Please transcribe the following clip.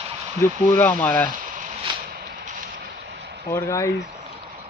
जो पूरा हमारा है। और गाइस।